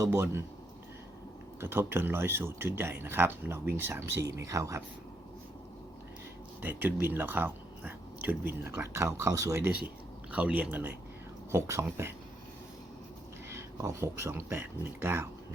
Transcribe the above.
บน กระทบชน100สูตรชุดใหญ่นะครับ เราวิ่ง 3 4 ไม่เข้าครับ แต่จุดวินเราเข้านะชุดวินหลักๆเข้าสวยด้วยสิ เข้าเรียงกันเลย 628 ออก62819